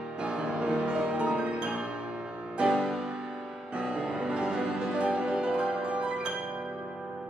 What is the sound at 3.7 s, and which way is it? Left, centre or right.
Music, right.